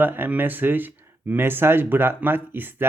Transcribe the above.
A message, mesaj bırakmak ister.